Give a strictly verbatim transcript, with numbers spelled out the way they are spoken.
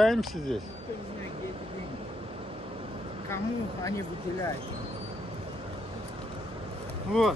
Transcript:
Здесь. Никто не знает, где эти деньги. Кому они выделяют. Вот.